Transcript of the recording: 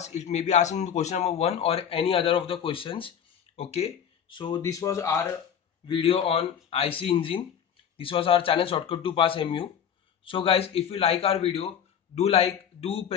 It may be asked in question number 1 or any other of the questions. Okay, so this was our video on IC engine. This was our channel Shortcut to Pass MU. So guys, if you like our video, do like, do